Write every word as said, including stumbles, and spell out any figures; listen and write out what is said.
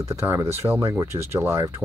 At the time of this filming, which is July of